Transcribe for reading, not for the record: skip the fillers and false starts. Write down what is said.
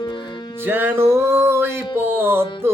যেন ওই পদ্ম।